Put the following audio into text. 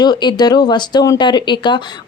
ఇద్దరు వస్తూ ఉంటారు. ఇక.